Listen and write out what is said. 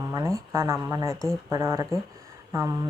అమ్మని. కానీ అమ్మనైతే ఇప్పటివరకు.